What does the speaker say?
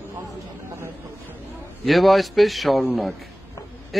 Եվ այսպես շարունակ։